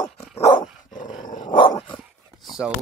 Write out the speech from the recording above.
So.